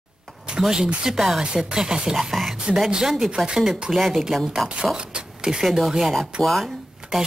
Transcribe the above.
Moi, j'ai une super recette très facile à faire. Tu badigeonnes des poitrines de poulet avec de la moutarde forte, t'es fait dorer à la poêle.